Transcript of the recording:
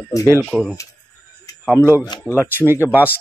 बिल्कुल, हम लोग लक्ष्मी के वास।